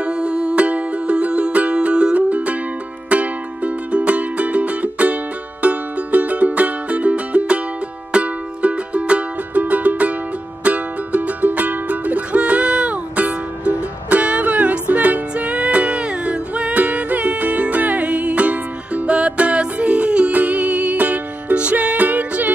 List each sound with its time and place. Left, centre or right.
0.0 s music: centre